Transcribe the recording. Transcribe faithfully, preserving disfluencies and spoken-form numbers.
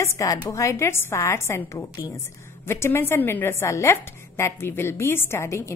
Carbohydrates, fats and proteins. Vitamins and minerals are left that we will be studying in.